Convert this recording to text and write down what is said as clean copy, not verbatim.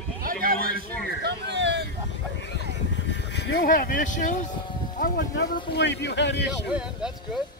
You know where to steer. You have issues? I would never believe you had issues. Wind, that's good.